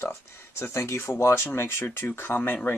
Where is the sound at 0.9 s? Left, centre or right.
Left.